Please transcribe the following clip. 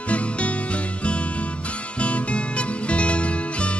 (no speech)